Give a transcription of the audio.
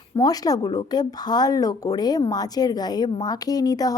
মশলাগুলোকে ভালো করে মাছের গায়ে মাখিয়ে নিতে হবে।